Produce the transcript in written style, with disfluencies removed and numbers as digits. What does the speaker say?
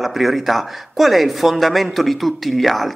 La priorità? Qual è il fondamento di tutti gli altri?